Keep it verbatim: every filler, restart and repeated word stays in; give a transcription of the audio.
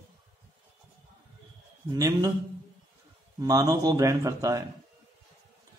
निम्न मानों को ग्रहण करता है।